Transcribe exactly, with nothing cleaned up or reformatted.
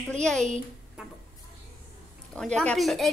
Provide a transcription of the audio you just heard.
Amplia aí. Tá bom. Onde é que é?